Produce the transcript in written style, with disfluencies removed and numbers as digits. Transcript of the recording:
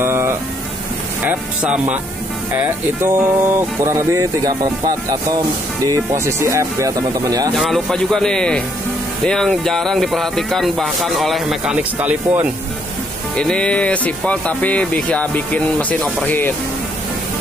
F sama E itu kurang lebih 3/4 atau di posisi F ya teman-teman ya. Jangan lupa juga nih, ini yang jarang diperhatikan bahkan oleh mekanik sekalipun. Ini simple tapi bisa bikin mesin overheat.